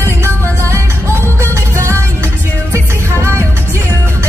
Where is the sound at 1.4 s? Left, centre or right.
Right.